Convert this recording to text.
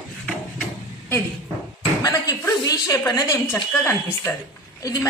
ఇది మనకి ఇప్పుడు వి షేప్ అనేది ఏం చక్కగా కనిపిస్తుంది. ఇది.